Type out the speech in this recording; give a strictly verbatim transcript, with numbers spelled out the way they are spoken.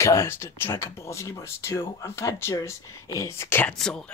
Cause the Dragon Ball Xenoverse two Adventures is cancelled.